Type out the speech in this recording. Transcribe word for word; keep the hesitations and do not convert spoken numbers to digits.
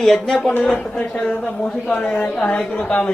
ಯಜ್ಞ ಕೊಂಡದಲ್ಲಿ ಪ್ರತ್ಯಕ್ಷ ಆಗಿರುವಂಥ ಮೂಷಿಕ ಹಯಾಕಿಲು ಕಾಮ.